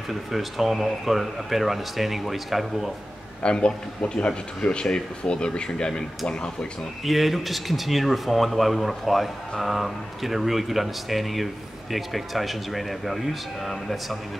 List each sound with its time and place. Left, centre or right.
0.1 s speech: centre
3.4 s speech: left
7.1 s speech: centre